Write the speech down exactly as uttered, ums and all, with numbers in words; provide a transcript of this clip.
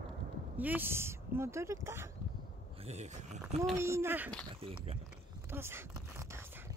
よし、戻るか。もういいな。お父さん、お父さん。